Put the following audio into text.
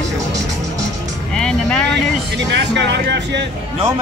And the Mariners. Any mascot autographs yet? No.